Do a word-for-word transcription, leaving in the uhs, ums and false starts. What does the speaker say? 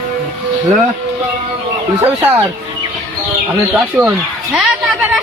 Hello, police officer, আপনি একটু আসুন। হ্যাঁ, তাড়াতাড়ি।